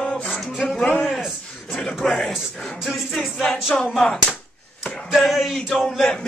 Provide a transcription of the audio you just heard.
To the grass, to the grass, till these sticks latch on my. They don't let me.